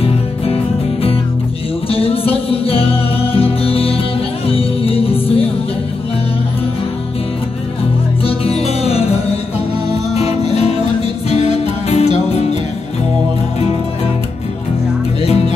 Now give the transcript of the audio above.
Chiều trên sân ga tia nắng nghiêng nghiêng xuyên cành lá, giấc mơ đời ta theo tiếng xe tan trong nhạt nhòa.